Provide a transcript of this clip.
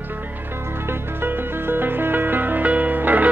(no speech)